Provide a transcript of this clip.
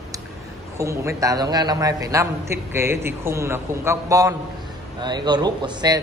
Khung 48 gió ngang 52,5, thiết kế thì khung là khung carbon. Đấy, group của xe.